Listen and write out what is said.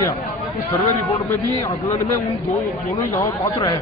उस survey report में भी आकलन में उन दोनों ही गांव पात्र है।